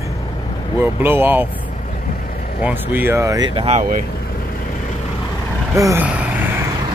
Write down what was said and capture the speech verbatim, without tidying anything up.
Will blow off once we uh, hit the highway.